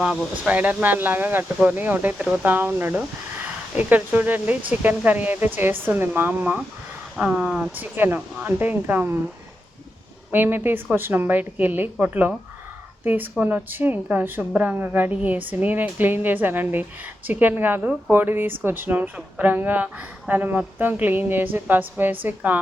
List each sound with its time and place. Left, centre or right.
0.0 s speech: centre
2.1 s speech: centre
2.4 s speech: right
7.8 s speech: right
10.3 s speech: right
13.4 s speech: right